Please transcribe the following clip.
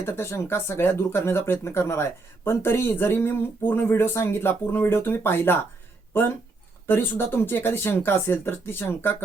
तर त्या शंका सगळ्या दूर करण्याचा प्रयत्न करणार आहे. पण तरी जरी मी पूर्ण व्हिडिओ सांगितला, पूर्ण व्हिडिओ तुम्ही पाहिला, पण तरीसुद्धा तुमची एखादी शंका असेल तर ती शंका.